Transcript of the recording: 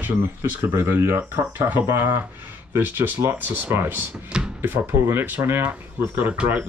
This could be the cocktail bar. There's just lots of space. If I pull the next one out, we've got a great